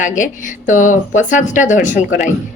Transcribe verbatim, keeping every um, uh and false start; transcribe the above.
আগে। তো প্রসাদটা দর্শন করাই।